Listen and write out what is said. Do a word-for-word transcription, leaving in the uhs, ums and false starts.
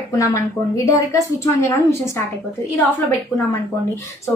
పెట్టుకున్నాం అనుకోండి, డైరెక్ట్గా స్విచ్ ఆన్ చేయగానే మిషన్ స్టార్ట్ అయిపోతుంది. ఇది ఆఫ్లో పెట్టుకున్నాం అనుకోండి, సో.